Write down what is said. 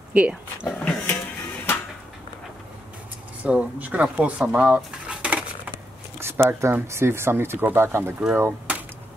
Yeah. All right. So I'm just gonna pull some out, inspect them, see if some need to go back on the grill.